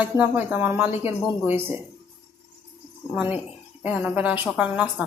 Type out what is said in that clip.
না পাইতে আমার মালিকের বন্ধু হয়েছে, মানে এখানে বেড়া সকাল নাস্তা।